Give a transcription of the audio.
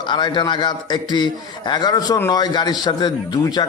2:30 নাগাদ একটি 1109 গাড়ির সাথে দু চাকা।